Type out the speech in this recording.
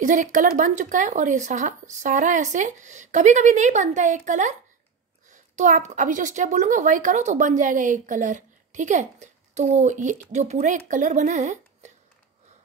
इधर एक कलर बन चुका है और ये सारा ऐसे कभी कभी नहीं बनता है एक कलर, तो आप अभी जो स्टेप बोलूँगा वही करो तो बन जाएगा एक कलर, ठीक है। तो ये जो पूरा एक कलर बना है।